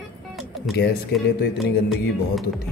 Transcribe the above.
Gas के लिए तो इतनी गंदगी बहुत होती है।